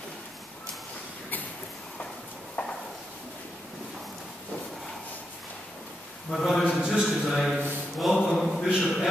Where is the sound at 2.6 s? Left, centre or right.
Left.